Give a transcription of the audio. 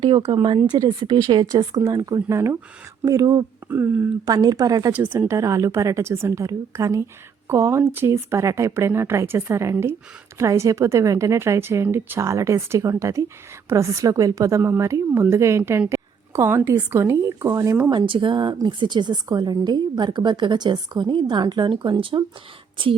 ఒక మంచి recipe share చేసుకుందాం అనుకుంటున్నాను. మీరు పన్నీర్ పరాటా చూసుంటారు, ఆలూ పరాటా చూసుంటారు, కానీ కార్న్ చీజ్ పరాటా ఎప్పుడైనా ట్రై చేశారా అండి? ట్రై చేయకపోతే వెంటనే ట్రై చేయండి, చాలా టేస్టీగా ఉంటుంది. ప్రాసెస్లోకి వెళ్ళిపోదామా మరి. ముందుగా ఏంటంటే కార్న్ తీసుకొని కార్న్ ఏమో మంచిగా మిక్సీ చేసేసుకోవాలండి. బరక బరకగా చేసుకొని దాంట్లోని కొంచెం చీజ్.